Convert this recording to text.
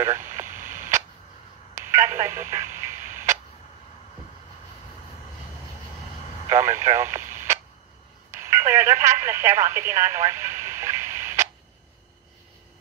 That's fine. I'm in town. Clear. They're passing the Chevron 59 North.